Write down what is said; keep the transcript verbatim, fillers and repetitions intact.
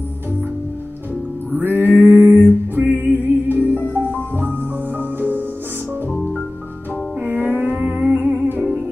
Reprise. Mm.